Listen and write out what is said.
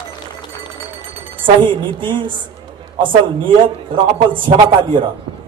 सही नीति, असल नियत र अब्बल क्षमता लिएर।